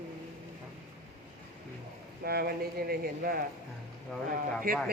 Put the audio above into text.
มาวันนี้จึงได้เห็นว่า เราได้กราบไหว้